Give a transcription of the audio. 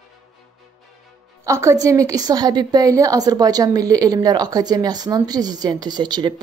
Akademik İsa Həbibbəyli Azərbaycan Milli Elmlər Akademiyasının prezidenti seçilib.